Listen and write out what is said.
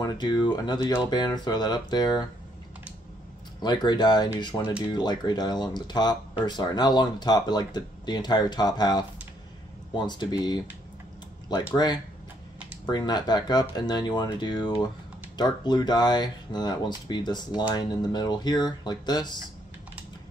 Want to do another yellow banner, throw that up there. Light gray dye, and you just want to do light gray dye along the top, or sorry, not along the top, but like the entire top half wants to be light gray. Bring that back up, and then you want to do dark blue dye, and then that wants to be this line in the middle here, like this.